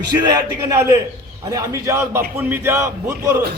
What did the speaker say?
उशिरा या ठिकाणी आले आणि आम्ही ज्या बापून मी त्या बूथवर.